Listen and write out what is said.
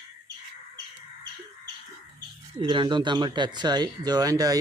ഇത് രണ്ടും തമ്മിൽ ടച്ചായി ജോയിന്റായി.